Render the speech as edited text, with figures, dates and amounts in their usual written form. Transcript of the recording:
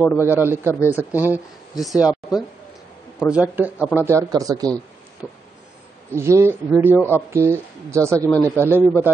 Code वगैरह लिखकर भेज सकते हैं, जिससे आप प्रोजेक्ट अपना तैयार कर सकें। तो ये वीडियो आपके, जैसा कि मैंने पहले भी बताया।